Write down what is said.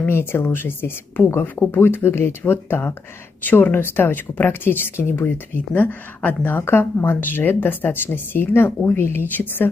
Наметила уже здесь пуговку, будет выглядеть вот так. Черную вставочку практически не будет видно, однако манжет достаточно сильно увеличится.